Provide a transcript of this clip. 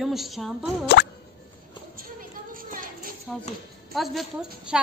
Юмш чанд буд? Ҳозир. Ҳозир бипурс.